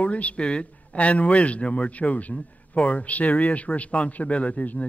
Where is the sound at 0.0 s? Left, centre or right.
Left.